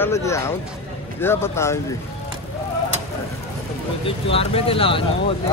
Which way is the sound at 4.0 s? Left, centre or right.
Centre.